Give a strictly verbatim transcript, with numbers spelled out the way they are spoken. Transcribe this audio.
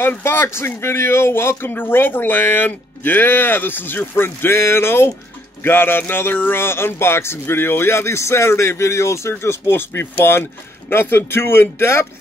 Unboxing video. Welcome to Roverland. Yeah, this is your friend Dano. Got another uh, unboxing video. Yeah, these Saturday videos, they're just supposed to be fun. Nothing too in-depth.